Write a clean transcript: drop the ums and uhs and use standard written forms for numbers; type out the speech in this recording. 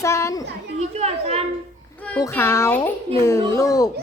山。 一座山。 ภูเขาหนึ่งลูก。